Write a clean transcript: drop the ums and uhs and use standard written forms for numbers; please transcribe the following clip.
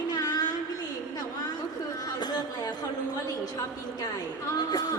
นะพี่หลิงแต่ว่า ก็คือเขาเลือกแล้วเขารู้ว่าหลิงชอบกินไก่ อ๋อ